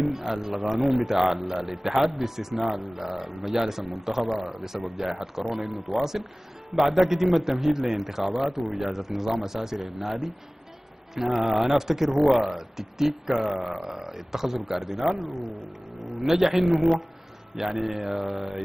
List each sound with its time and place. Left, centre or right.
0.0 s a man's voice: centre
11.4 s a man's voice: centre
12.4 s speech: centre
12.7 s a man's voice: centre